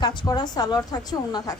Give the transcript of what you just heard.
কাজ করা সালোয়ার থাকছে, ওড়না থাকছে।